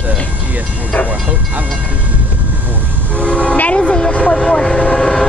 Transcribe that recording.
The ES44. I hope I want this ES44. That is a ES44.